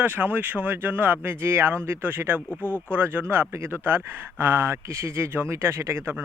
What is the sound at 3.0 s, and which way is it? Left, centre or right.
Speech, right.